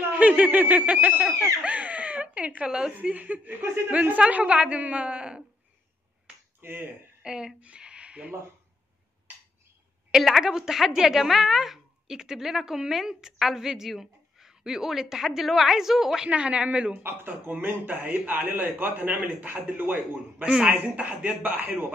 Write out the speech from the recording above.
خلاص بنصالحه بعد ما إيه. إيه. يلا. اللي عجبه التحدي يا جماعة يكتب لنا comment على الفيديو ويقول التحدي اللي هو عايزه وإحنا هنعمله. أكتر comment هيبقى عليه لايكات هنعمل التحدي اللي هو يقوله، بس عايزين تحديات بقى حلوة.